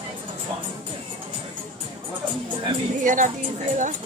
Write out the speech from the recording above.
Fine. Hear that easy, though?